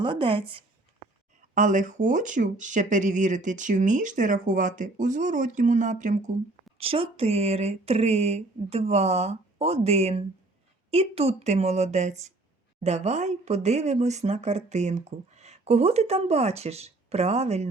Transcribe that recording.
Молодець. Але хочу ще перевірити, чи вмієш ти рахувати у зворотньому напрямку. 4, 3, 2, 1. І тут ти молодець. Давай подивимось на картинку. Кого ти там бачиш? Правильно.